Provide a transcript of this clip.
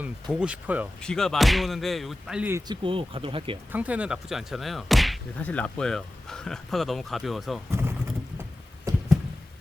보고 싶어요. 비가 많이 오는데 이거 빨리 찍고 가도록 할게요. 상태는 나쁘지 않잖아요. 근데 사실 나빠요. 파가 너무 가벼워서.